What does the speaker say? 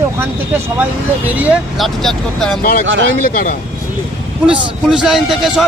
ওখান থেকে সবাই মিলে বেরিয়ে লাঠিচার্জ করতে আরম্ভ করে। সবাই মিলে কারা? পুলিশ লাইন থেকে সব।